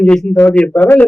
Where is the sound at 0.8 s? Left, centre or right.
Left.